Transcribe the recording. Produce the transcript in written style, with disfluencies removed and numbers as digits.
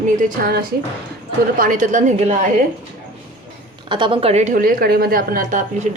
मी इथे छान अशी थोडं पाणी त्यातला निघालं आहे. आता आपण कढई ठेवली आहे. कढईमध्ये आपण आता आपली ही.